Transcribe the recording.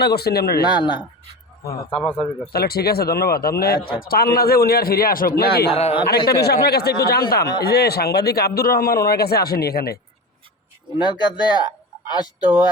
করছেন আপনার? না না। তাহলে ঠিক আছে, ধন্যবাদ। আপনি চান না যে উনি আর ফিরে আসুক নাকি? না, আরেকটা বিষয় আপনার কাছে একটু জানতাম, এই যে সাংবাদিক আব্দুর রহমান ওনার কাছে আসেনি এখানে? ওনার কাছে আসতো।